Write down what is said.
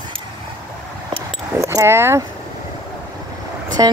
Is half. 10.